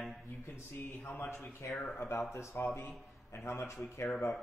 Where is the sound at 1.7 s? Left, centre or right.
Centre.